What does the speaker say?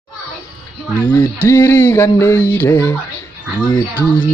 Niĩ ndiriganĩire, niĩ.